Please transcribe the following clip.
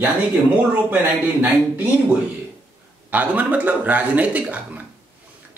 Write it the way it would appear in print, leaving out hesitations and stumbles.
यानी कि मूल रूप में 1919 बोलिए, आगमन मतलब राजनीतिक आगमन।